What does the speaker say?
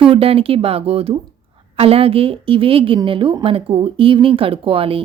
చూడ్డానికి బాగోదు. అలాగే ఇవే గిన్నెలు మనకు ఈవినింగ్ కడుక్కోవాలి.